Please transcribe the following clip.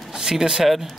See this head?